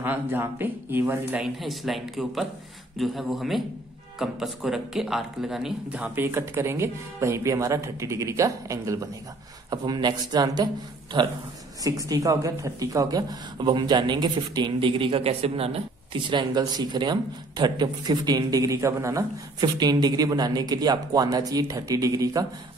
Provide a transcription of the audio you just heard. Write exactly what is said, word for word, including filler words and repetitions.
हाँ, जहाँ पे ये वाली लाइन है, इस लाइन के ऊपर जो है वो हमें कंपास को रख के आर्क लगानी है। जहाँ पे ये कट करेंगे वहीं पे हमारा थर्टी डिग्री का एंगल बनेगा। अब हम नेक्स्ट जानते हैं, सिक्सटी का हो गया, थर्टी का हो गया, अब हम जानेंगे फिफ्टीन डिग्री का कैसे बनाना है। तीसरा एंगल सीख रहे हैं हम thirty fifteen degree का बनाना। फिफ्टीन डिग्री बनाने के लिए आपको आना चाहिए थर्टी डिग्री का।